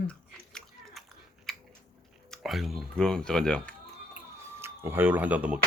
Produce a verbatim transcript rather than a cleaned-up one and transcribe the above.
아유, 그럼 제가 이제 화요를 한 잔 더 먹.